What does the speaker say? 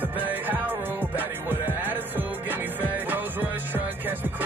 How rude, baddie with an attitude, give me face. Rolls Royce truck, catch me.